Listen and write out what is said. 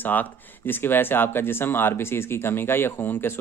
साख्त, जिसकी वजह से आपका जिस्म RBCs की कमी का या खून के।